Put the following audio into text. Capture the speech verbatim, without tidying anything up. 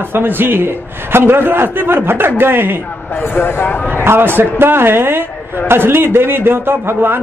समझी है, हम गलत रास्ते पर भटक गए हैं। आवश्यकता है असली देवी देवता भगवान।